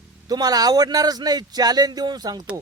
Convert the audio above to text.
तुम्हाला आवडणारच नाही, चॅलेंज देऊन सांगतो.